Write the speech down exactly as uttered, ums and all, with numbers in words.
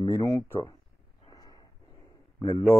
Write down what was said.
Minuto, nell'ora.